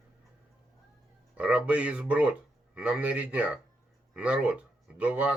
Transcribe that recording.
Раби і зброд нам не рідня. Народ, до вас.